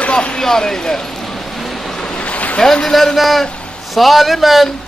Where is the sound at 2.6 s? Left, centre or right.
Centre.